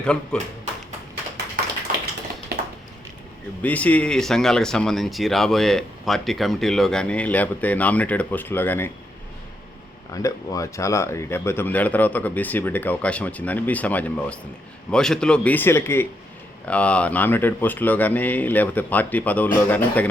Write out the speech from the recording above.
కలుపుకొని. బీసీ సంఘాలకు సంబంధించి రాబోయే పార్టీ కమిటీల్లో కానీ లేకపోతే నామినేటెడ్ పోస్టుల్లో కానీ, అంటే చాలా ఈ 79 ఏళ్ల తర్వాత ఒక బీసీ బిడ్డకి అవకాశం వచ్చిందని బీసీ సమాజం భావిస్తుంది. భవిష్యత్తులో బీసీలకి నామినేటెడ్ పోస్టుల్లో కానీ లేకపోతే పార్టీ పదవుల్లో కానీ తగిన